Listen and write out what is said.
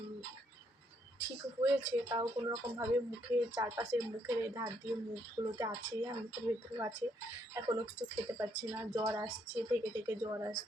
ঠিক হয়েছে, তাও কোনো রকমভাবে মুখের চারপাশের মুখের এই ধার দিয়ে মুখগুলোতে আছে আর মুখের ভেতরেও আছে। এখনও কিছু খেতে পারছি না, জ্বর আসছে, থেকে থেকে জ্বর আসছে।